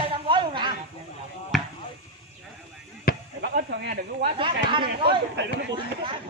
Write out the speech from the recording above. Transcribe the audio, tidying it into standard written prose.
Năm gói luôn nè. Mày bắt ít thôi nghe, đừng có quá sức cây nha. Nó buồn.